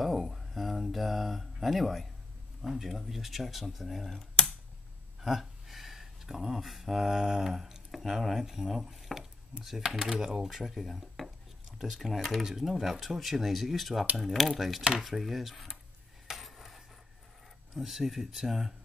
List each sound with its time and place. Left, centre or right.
0.0 s a sound: centre
2.6 s speech: centre
5.2 s speech: centre
11.2 s dishes: centre
11.9 s speech: centre
14.8 s dishes: centre
15.0 s speech: centre
16.3 s a sound: centre
17.7 s speech: centre